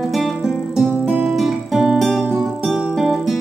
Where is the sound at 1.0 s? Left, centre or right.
Right.